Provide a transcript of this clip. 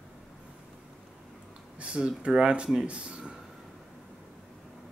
This is brightness.